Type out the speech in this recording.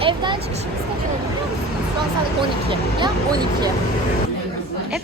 Evden çıkışımız kaç oldu biliyor musunuz? Şu an saat 12. Ya 12.